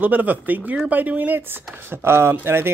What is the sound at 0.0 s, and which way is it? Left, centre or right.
Speech, right.